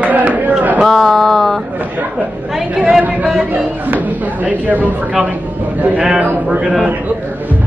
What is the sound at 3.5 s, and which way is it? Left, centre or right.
Chatter, right.